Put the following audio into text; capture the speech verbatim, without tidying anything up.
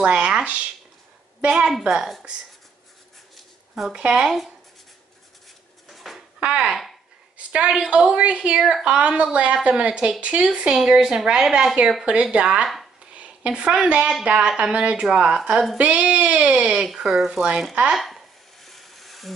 Slash bad bugs. Okay? All right. Starting over here on the left, I'm gonna take two fingers and right about here put a dot. And from that dot, I'm gonna draw a big curved line up,